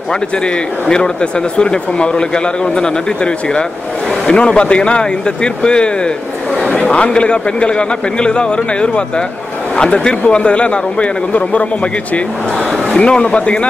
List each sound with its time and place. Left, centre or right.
0.1 s speech: centre